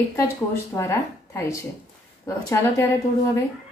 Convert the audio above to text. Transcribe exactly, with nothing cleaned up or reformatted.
એક જ કોષ દ્વારા થાય છે. તો ચાલો ત્યારે થોડું હવે.